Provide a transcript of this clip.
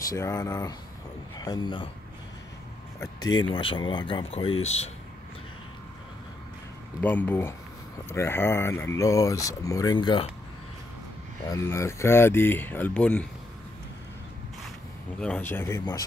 صيانة، الحنة، التين ما شاء الله قام كويس، البامبو، الريحان، اللوز، المورينجا، الكادي، البن، زي ما إحنا شايفين ما شاء.